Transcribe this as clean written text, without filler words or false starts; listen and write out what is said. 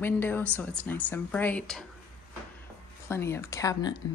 Window, so it's nice and bright. Plenty of cabinet and